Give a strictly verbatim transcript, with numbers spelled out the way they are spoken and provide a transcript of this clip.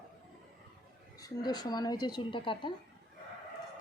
সুন্দর সমান হয়েছে চুলটা কাটা।